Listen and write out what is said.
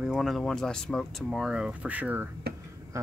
Be one of the ones I smoke tomorrow for sure.